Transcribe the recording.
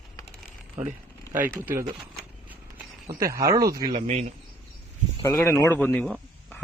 ನೋಡಿ, ಕಾಯಿ ಕೂತಿರೋದು. ಮತ್ತೆ ಹರಳುದ್ರಿಲ್ಲ ಮೇಯ್ನು. ಕೆಳಗಡೆ ನೋಡ್ಬೋದು ನೀವು.